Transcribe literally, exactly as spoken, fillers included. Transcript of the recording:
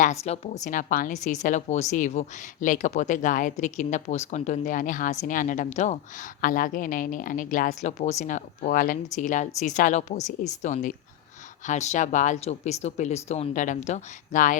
గ్లాస్లో పోసిన పాల్ని సీసాలో పోసి ఇవ్వు, లేకపోతే గాయత్రి కింద పోసుకుంటుంది అని హాసిని అనడంతో అలాగే నైని అని గ్లాస్లో పోసిన పాలని సీలా సీసాలో పోసి ఇస్తుంది. హర్ష బాల్ చూపిస్తూ పిలుస్తూ ఉండడంతో గాయ.